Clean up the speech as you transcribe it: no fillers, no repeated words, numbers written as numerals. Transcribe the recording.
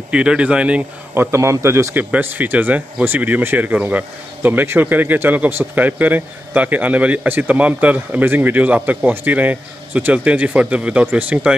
Interior designing और तमाम तर जो इसके बेस्ट फीचर्स हैं वो इसी वीडियो में शेयर करूंगा। तो मेक श्योर करें कि चैनल को सब्सक्राइब करें ताकि आने वाली ऐसी तमाम तर अमेजिंग वीडियोस आप तक पहुंचती रहें। सो चलते हैं जी further without wasting time.